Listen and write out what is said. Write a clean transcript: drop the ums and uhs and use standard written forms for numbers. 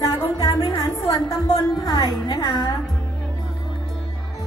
จากองค์การบริหารส่วนตำบลไผ่นะคะ